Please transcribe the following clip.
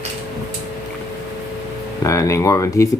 และในงวดวันที่